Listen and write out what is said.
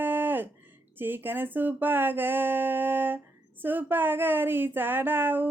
Chicken सुपाग सुपागरीचा डाऊ.